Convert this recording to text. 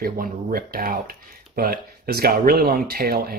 One ripped out. But this has got a really long tail.